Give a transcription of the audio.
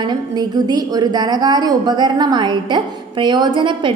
നികുതി ഒരു ധനകാര്യ ഉപകരണമായിട്ട് പ്രയോജനപ്പെടു.